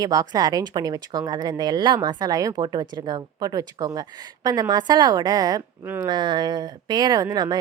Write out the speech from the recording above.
பாக்ஸில் அரேஞ்ச் பண்ணி வச்சுக்கோங்க. அதில் இந்த எல்லா மசாலாவையும் போட்டு வச்சுக்கோங்க. இப்போ அந்த மசாலாவோட பேரை வந்து நம்ம